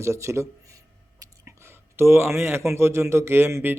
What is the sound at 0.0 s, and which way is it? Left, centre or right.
Speech, right.